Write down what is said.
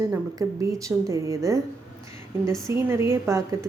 நமக்கு பீச்சும் தெரியுது. இந்த சீனரியே பார்க்கறதுக்கு.